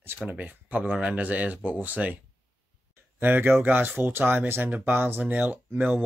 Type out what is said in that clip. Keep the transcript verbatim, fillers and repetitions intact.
It's going to be probably going to end as it is, but we'll see. There we go, guys. Full time. It's end of Barnsley nil, Millwall.